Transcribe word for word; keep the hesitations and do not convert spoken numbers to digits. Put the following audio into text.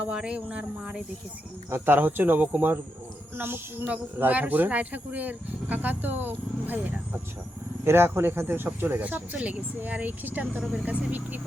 বাবারে, ওনার মারে দেখেছি আমি। আর তারা হচ্ছে নবকুমার নব নবকুমার ঠাকুরের? রায় ঠাকুরের কাকাতো ভাইয়েরা। আচ্ছা, এরা এখন এখান থেকে সব চলে গেছে? সব চলে গেছে, আর এই খ্রিস্টান তরফের কাছে বিক্রি।